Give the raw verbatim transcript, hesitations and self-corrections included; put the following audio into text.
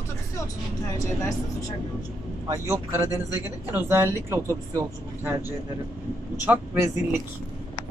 Otobüs yolculuğu mu tercih edersiniz, uçak yolculuğu mu? Ay yok, Karadeniz'e gelirken özellikle otobüs yolculuğunu tercih ederim. Uçak rezillik.